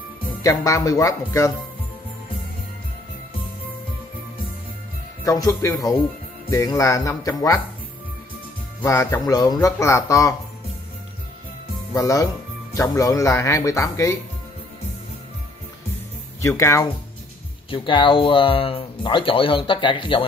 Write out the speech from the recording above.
130W một kênh. Công suất tiêu thụ điện là 500W và trọng lượng rất là to và lớn, trọng lượng là 28 kg. Chiều cao nổi trội hơn tất cả các dòng.